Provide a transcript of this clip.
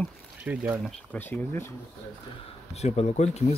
Все идеально, все красиво здесь. Все подлокотники мы.